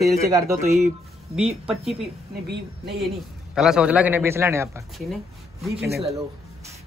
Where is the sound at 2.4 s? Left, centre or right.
Right.